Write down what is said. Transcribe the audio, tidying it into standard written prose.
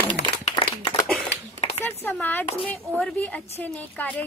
Sir, समाज में और भी अच्छे नेक कार्य।